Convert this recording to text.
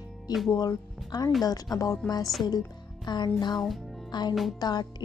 evolve and learn about myself, and now I know that.